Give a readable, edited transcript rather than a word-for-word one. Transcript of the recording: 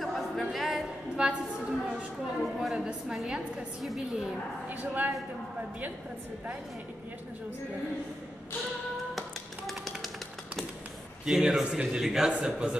Поздравляет 27-ю школу города Смоленска с юбилеем и желает им побед, процветания и, конечно же, успехов. Кемеровская делегация.